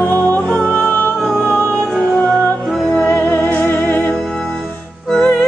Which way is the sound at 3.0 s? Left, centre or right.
Left.